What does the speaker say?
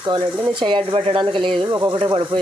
కావాలంటే నేను చెయ్యి అడ్డు పెట్టడానికి లేదు, ఒక్కొక్కటి పడిపోయింది.